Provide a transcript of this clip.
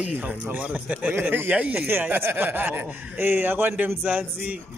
Yayi. Akwande Mzansi.